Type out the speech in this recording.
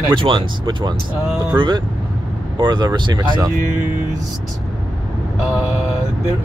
Which ones? Which ones? The Pruvit or the racemic stuff? I used.